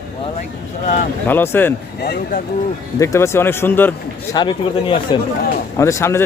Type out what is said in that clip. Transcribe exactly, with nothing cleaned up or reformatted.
ওয়ালাইকুম সালাম। ভালো আছেন? ভালো কাকু। দেখতে পাচ্ছি অনেক সুন্দর সার বিক্রি করতে নিয়ে আসছেন। আমাদের সামনে যে।